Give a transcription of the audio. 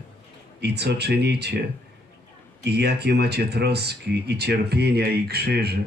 i co czynicie, i jakie macie troski, i cierpienia, i krzyże.